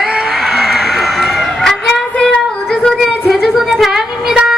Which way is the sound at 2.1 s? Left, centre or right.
Centre.